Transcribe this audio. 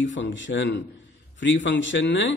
Function. Free function.